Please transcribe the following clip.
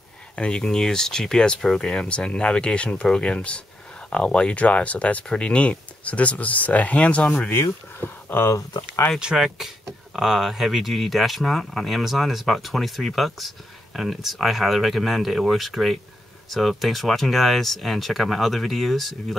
And then you can use GPS programs and navigation programs while you drive. So that's pretty neat. So this was a hands-on review of the iTrek heavy-duty dash mount on Amazon. It's about 23 bucks, and I highly recommend it. It works great. So thanks for watching, guys, and check out my other videos if you